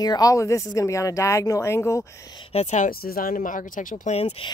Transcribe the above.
Here, all of this is going to be on a diagonal angle. That's how it's designed in my architectural plans.